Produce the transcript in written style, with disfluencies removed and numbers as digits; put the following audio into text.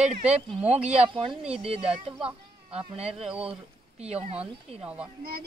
पे मोगिया पण नहीं दे दात वा आपणे और पियो हन फिरवा।